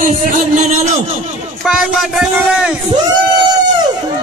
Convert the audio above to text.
Ang nanalo. 500 ulit!